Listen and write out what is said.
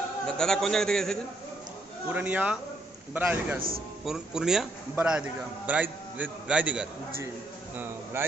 দাদা, কোন জায়গা থেকে এসেছেন? পূর্ণিয়া বড়াইদিঘা। পূর্ণিয়া বড়াইদিঘা। ব্রাইদিগার। জি। হ্যাঁ।